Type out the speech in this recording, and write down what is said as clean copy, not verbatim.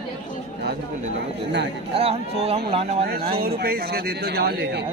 5 रुपये ले लो। ना। अरे हम 100 हम उड़ाने वाले ना। 100 रुपये इसके दे दो, जाओ ले जाओ।